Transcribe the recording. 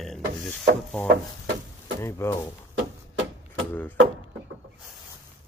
And you just clip on any belt to this.